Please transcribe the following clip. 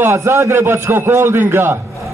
Zagrebačkog holdinga.